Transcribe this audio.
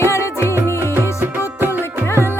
জিনিস পুতুল খেলা।